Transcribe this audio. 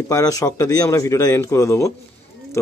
পায়রার শখটা দিয়ে আমরা ভিডিওটা এন্ড করে দেবো। তো।